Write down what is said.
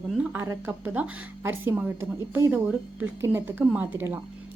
அரை கப்பு தான் அரிசி மாவு எடுத்துக்கணும். இப்போ இதை ஒரு கிண்ணத்துக்கு மாற்றிடலாம்.